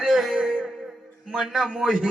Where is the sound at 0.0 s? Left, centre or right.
Centre.